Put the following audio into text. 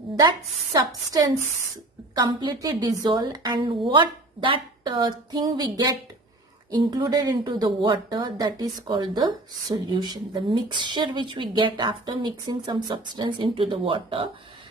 That substance completely dissolve, and what that thing we get included into the water, that is called the solution. The mixture which we get after mixing some substance into the water,